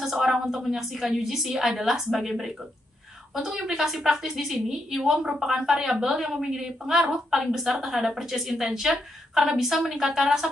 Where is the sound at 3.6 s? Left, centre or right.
Centre.